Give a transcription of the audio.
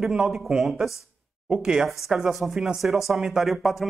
Tribunal de Contas o que? A fiscalização financeira, orçamentária e